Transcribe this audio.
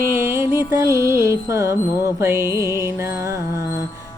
మేలితల్పము పైన.